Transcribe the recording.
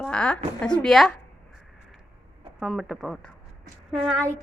ஹஸ்பியா மம்மிட்ட போகட்டும். நாளைக்கு.